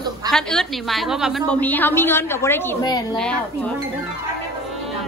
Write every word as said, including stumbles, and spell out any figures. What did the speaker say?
คันอึดนี่หมายความว่ามันบ่มีเฮามีเงินก็บ่ได้กิน แม่นแล้ว